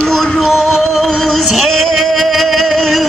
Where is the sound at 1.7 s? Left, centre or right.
Centre.